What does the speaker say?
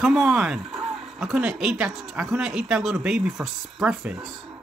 Come on! I couldn't ate that little baby for breakfast.